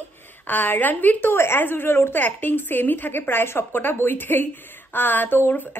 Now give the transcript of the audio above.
আর রণবীর তো as usual, ওর তো acting সেমই থাকে প্রায় সবকটা বইতেই, তো ওর।